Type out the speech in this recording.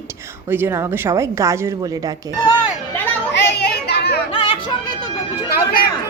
ওই জন্য আমাকে সবাই গাজর বলে ডাকে। না, একসঙ্গে তো।